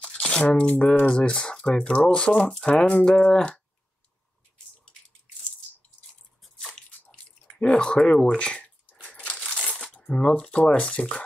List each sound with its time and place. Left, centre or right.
0.4 s speech: left
6.4 s squish: centre
7.1 s drip: centre
8.2 s speech: centre
9.1 s crushing: left
9.4 s speech: centre